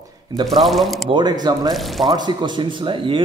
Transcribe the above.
இந்த problem board எக்ஸாமில் பார்ட்ஸி கொஸ்டின்ஸில் 7.